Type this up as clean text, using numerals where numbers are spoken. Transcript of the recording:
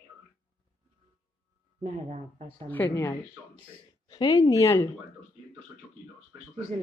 Nada, pasando. Genial. Genial. Sí, se.